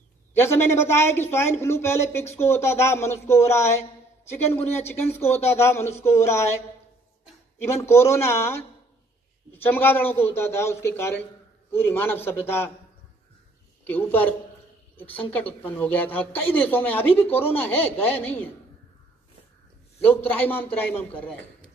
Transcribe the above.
जैसे मैंने बताया कि स्वाइन फ्लू पहले पिग्स को होता था, मनुष्य को हो रहा है। चिकनगुनिया चिकन्स को होता था, मनुष्य को हो रहा है। इवन कोरोना चमगादड़ों को होता था, उसके कारण पूरी मानव सभ्यता के ऊपर एक संकट उत्पन्न हो गया था। कई देशों में अभी भी कोरोना है, गया नहीं है। लोग त्राहिमाम त्राहिमाम कर रहे हैं।